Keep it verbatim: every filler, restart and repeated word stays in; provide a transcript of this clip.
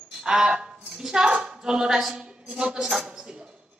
আর বিশাল জলরাশি ভূমধ্যসাগর ছিল।